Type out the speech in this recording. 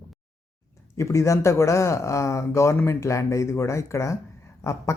ఇప్పుడు ఇదంతా కూడా గవర్నమెంట్ ల్యాండ్. ఇది కూడా ఇక్కడ ఆ.